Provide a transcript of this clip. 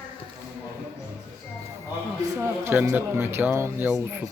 Cennet mekan Yavuz.